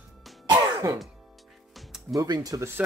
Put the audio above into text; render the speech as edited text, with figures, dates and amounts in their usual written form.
Moving to the